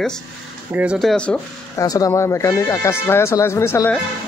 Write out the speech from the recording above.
গেৰেজতে আছোঁ। তাৰপিছত আমাৰ মেকানিক আকাশ ভাইয়ে চলাই পিনি চালে।